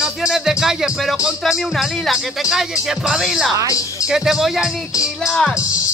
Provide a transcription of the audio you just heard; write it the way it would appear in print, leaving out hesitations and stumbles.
Nociones de calle, pero contra mí una lila. Que te calles y espabila, que te voy a aniquilar.